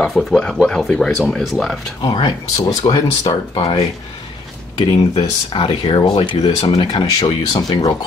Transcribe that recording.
Off with what healthy rhizome is left. All right, so let's go ahead and start by getting this out of here. While I do this, I'm gonna kind of show you something real